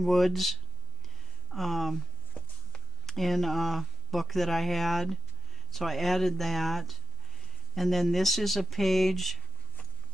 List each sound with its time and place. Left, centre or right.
0.0 s speech: centre
3.1 s speech: centre